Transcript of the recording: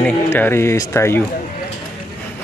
Ini dari Sedayu.